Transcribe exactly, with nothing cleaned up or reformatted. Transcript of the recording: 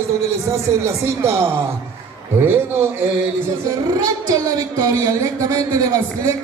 Donde les hacen la cita. Bueno, el licenciado Rancho La Victoria, directamente de Basleca.